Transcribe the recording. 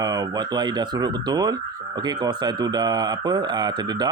Waktu air dah surut betul. Okey, kawasan tu dah apa terdedah.